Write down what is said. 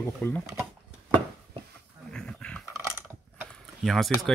को खोलना, यहाँ से इसका।